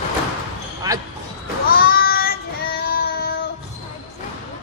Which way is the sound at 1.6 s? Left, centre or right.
Left.